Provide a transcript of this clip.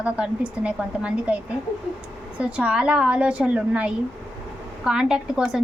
కనిపిస్తున్నాయి కొంతమందికి అయితే. సో చాలా ఆలోచనలు ఉన్నాయి. కాంటాక్ట్ కోసం.